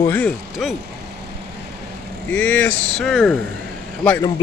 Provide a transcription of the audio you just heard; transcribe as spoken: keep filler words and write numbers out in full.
Boy, here's dope. Yes, sir. I like them.